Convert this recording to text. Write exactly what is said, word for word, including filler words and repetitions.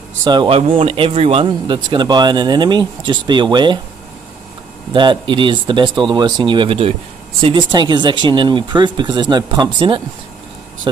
So I warn everyone that's gonna buy an anemone, just be aware that it is the best or the worst thing you ever do. See, this tank is actually anemone proof because there's no pumps in it. So